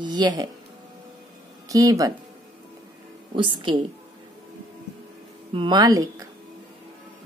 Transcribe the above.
यह केवल उसके मालिक।